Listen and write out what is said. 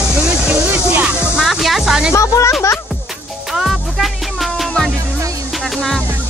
Lulus ya. Maaf ya, soalnya mau pulang, Bang? Oh, bukan, ini mau mandi dulu karena.